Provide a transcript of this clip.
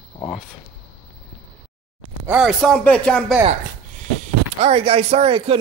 Off. Alright, son bitch, I'm back. Alright guys, sorry I couldn't.